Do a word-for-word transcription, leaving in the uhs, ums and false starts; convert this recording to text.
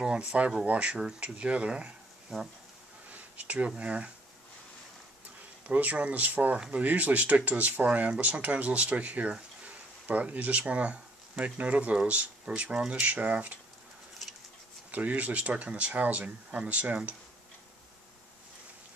And fiber washer together. Yep, there's two of them here. Those are on this far, they usually stick to this far end, but sometimes they'll stick here. But you just want to make note of those. Those were on this shaft. They're usually stuck in this housing on this end.